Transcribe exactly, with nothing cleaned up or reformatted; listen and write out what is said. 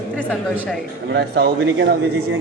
ഒത്തിരി സന്തോഷമായി. നമ്മുടെ സൗബിനിക്ക് നവ്യ ചേച്ചി.